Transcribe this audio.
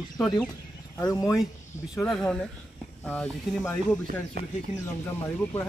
গুৰুত্ব দিওঁ আৰু মই বিচৰা ধৰণে যিখিনি মাৰিব বিচাৰিছিলোঁ সেইখিনি লং জাম্প মাৰিব পৰা।